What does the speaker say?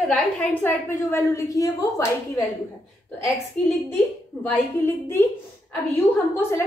Right hand side पे जो value लिखी है वो y की वैल्यू है, तो x की लिख दी, y की लिख दी। अब u हमको सेलेक्ट।